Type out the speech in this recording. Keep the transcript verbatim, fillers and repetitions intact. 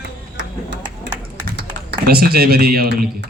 Russell Jayapathi ஐயா அவர்களுக்கு.